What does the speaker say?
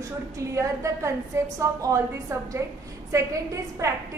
Should clear the concepts of all the subject. Second is practice.